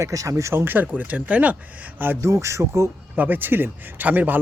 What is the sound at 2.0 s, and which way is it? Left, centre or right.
Speech, right.